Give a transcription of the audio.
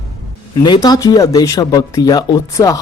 ನೇತಾಜಿಯ ದೇಶಭಕ್ತಿಯ ಉತ್ಸಾಹ.